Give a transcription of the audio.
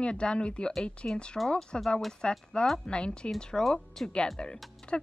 You're done with your 18th row, so that we set the 19th row together. After